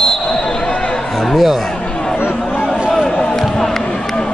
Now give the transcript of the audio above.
Cambió.